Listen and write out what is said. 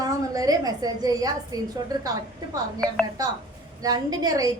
എന്നുള്ളൊരു മെസ്സേജ് ചെയ്യുക. Screenshot correct പറഞ്ഞു തരണം കേട്ടോ. രണ്ടിന്റെ റേറ്റ്.